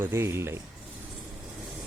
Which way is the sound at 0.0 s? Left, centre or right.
Right.